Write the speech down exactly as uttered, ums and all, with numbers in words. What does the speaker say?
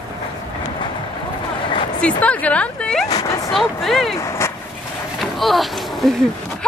Sí está grande. It's so big. Ugh.